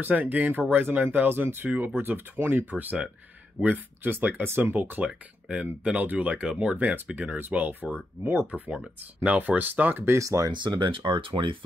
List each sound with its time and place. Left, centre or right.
0.0 s speech: right
2.6 s speech: right
5.5 s speech: centre
10.0 s speech: right
10.5 s speech: right